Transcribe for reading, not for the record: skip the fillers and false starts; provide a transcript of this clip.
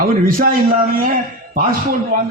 அவர் visa இல்லாமையே passport வாங்க.